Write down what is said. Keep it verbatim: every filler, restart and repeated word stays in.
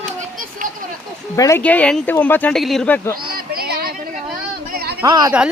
ಬೆಳಗ್ಗೆ ಎಂಟು ಒಂಬತ್ತು ಗಂಟೆಗೆ ಇಲ್ಲಿ ಇರಬೇಕು. ಹಾಂ, ಅದು ಅಲ್ಲೇ.